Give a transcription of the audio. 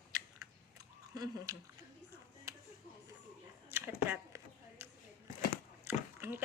แซ่บๆ